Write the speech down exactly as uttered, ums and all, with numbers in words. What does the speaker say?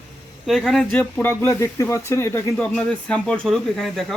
তো এখানে যে প্রোডাক্টগুলো দেখতে পাচ্ছেন, এটা কিন্তু আপনাদের স্যাম্পল স্বরূপ এখানে দেখা।